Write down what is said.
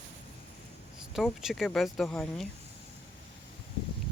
Стовпчики бездоганні.